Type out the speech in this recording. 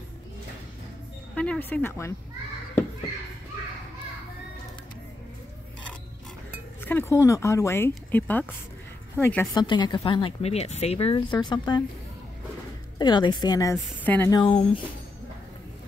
I never seen that one. It's kind of cool in an odd way. $8. I feel like that's something I could find like maybe at Savers or something. Look at all these Santas. Santa Gnome.